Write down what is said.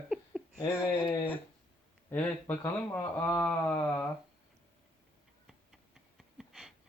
Evet. Evet bakalım. Aa.